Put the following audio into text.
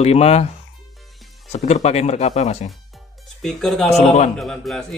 Kelima, speaker pakai merek apa Mas? Speaker kalau 18i.